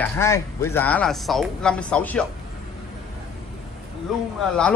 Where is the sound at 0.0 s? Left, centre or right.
Centre.